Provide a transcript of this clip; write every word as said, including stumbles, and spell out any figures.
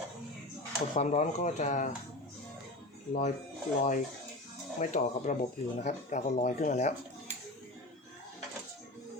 ขวดความร้อนก็จะ ลอยลอย ไม่ต่อกับระบบอยู่นะครับ เราก็ลอยขึ้นมาแล้ว